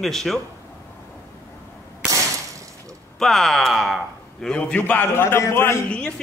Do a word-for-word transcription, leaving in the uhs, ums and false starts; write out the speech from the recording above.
Mexeu? Opa! Eu, eu ouvi o barulho da dentro, bolinha.